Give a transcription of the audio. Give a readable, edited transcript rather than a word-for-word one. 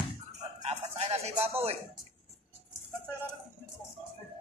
Apat tayo nasa ibabaw eh.